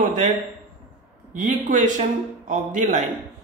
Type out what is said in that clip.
Know that equation of the line.